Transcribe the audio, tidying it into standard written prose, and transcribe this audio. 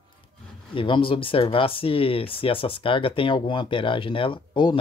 E vamos observar se essas cargas têm alguma amperagem nela ou não.